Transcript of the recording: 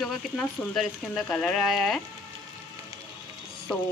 होगा कितना सुंदर इसके अंदर कलर आया है।